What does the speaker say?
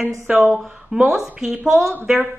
And so most people, their